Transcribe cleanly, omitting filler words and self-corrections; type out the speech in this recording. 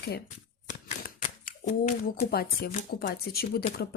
В окупації. В окупації. Чи буде